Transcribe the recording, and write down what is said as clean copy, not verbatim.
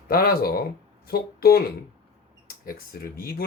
따라서 속도는 x를 미분.